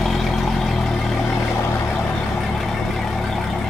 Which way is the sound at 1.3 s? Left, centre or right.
Left.